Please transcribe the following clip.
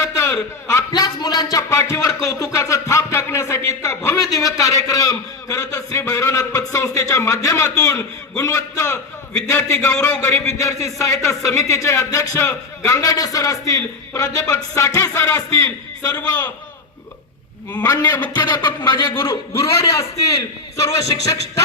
तर आपल्याच मुलांच्या पाठीवर कौतुकाचा थाप टाकण्यासाठी इतका भव्य दिव्य कार्यक्रम खरं तर श्री भैरवनाथ पतसंस्थेच्या माध्यमातून गुणवत्ता विद्यार्थी गौरव गरीब विद्यार्थी सहायता समितीचे अध्यक्ष गांगाडे सर असतील, प्राध्यापक साठे सर असतील, सर्व मान्य मुख्याध्यापक माझे गुरुवारी असतील, सर्व शिक्षक.